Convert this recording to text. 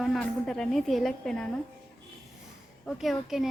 ఏమన్నా అనుకుంటారని తీయలేకపోయినాను. ఓకే.